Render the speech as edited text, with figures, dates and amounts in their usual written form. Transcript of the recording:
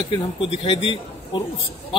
किरण हमको दिखाई दी और उस।